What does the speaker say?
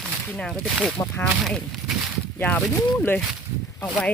พี่นางก็จะปลูกมะพร้าวให้ ยาวไปนู่นเลย เอาไว้